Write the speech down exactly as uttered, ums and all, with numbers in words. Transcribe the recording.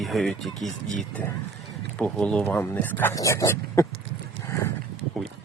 Бігають якісь діти, по головам не скачуть. Ой.